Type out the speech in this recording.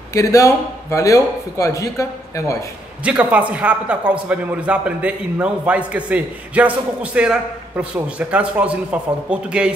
Queridão, valeu, ficou a dica, é nóis. Dica fácil e rápida, a qual você vai memorizar, aprender e não vai esquecer. Geração Concurseira, professor José Carlos Flausino, Fafá do Português.